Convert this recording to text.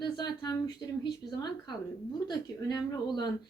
Zaten müşterim hiçbir zaman kalmıyor. Buradaki önemli olan